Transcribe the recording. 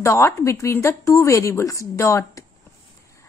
Dot between the two variables, dot.